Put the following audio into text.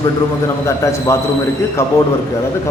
பெட்ரூமுக்கு நமக்கு attach bathroom இருக்குது. Cupboard work, அதாவது.